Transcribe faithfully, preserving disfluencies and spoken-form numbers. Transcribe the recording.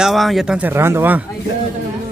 Ya van, ya están cerrando, va.